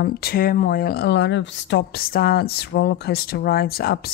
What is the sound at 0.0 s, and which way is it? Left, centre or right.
Speech, left.